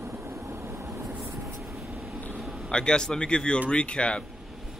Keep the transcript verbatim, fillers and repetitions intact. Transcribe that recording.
I guess let me give you a recap.